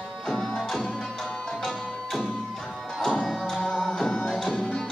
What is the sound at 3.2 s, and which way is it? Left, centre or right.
Music, centre.